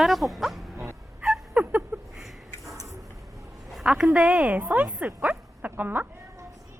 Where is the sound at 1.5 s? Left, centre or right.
Right.